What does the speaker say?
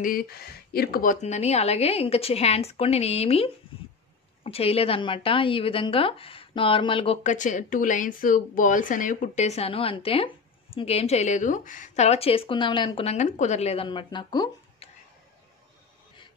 ఇరుక్కుపోతుందని. అలాగే ఇంకా హ్యాండ్స్ కూడా నేను ఏమీ చేయలేదన్నమాట. ఈ విధంగా నార్మల్గా ఒక్క 2 లైన్స్ బాల్స్ అనేవి కుట్టేశాను అంతే, ఇంకేం చేయలేదు. తర్వాత చేసుకుందాంలే అనుకున్నాం కానీ కుదరలేదన్నమాట నాకు.